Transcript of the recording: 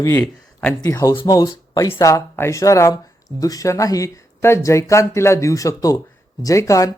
हवी आणि ती हौसमौस, पैसा, ऐशोआराम दुष्य नाही तर जयकांत तिला देऊ शकतो. जयकांत.